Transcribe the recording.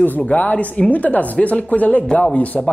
Os lugares e muitas das vezes, olha que coisa legal isso, é